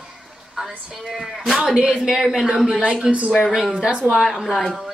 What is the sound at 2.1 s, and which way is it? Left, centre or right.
Speech, centre.